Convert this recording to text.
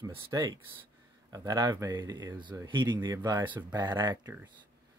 Mistakes that I've made is heeding the advice of bad actors.